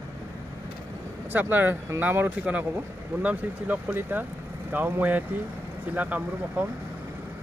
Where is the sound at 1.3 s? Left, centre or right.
Right.